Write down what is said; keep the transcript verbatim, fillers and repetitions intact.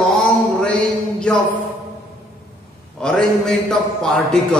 Long range of arrangement of particle.